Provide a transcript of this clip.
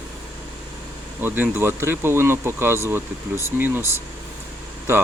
1, 2, 3 повинно показувати, плюс-мінус. Так.